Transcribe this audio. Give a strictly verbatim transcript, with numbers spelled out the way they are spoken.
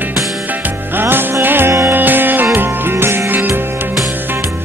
I'm married to you.